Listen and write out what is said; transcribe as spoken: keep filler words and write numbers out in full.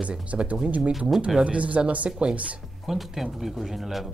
Exemplo, você vai ter um rendimento muito melhor do que se você fizer na sequência. Quanto tempo o glicogênio leva?